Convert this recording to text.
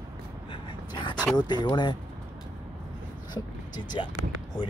真超长呢，这只。